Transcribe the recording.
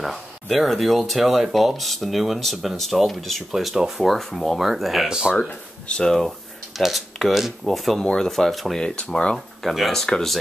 There are the old taillight bulbs. The new ones have been installed. We just replaced all four from Walmart. They had the part, so that's good. We'll film more of the 528 tomorrow. Got a nice coat of zinc.